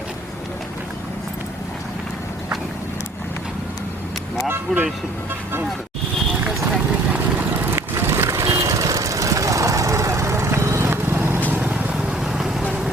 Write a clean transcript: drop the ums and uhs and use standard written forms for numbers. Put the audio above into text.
Map కూడా వేసింది. Water stagnant.